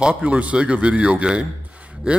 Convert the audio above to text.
Popular Sega video game.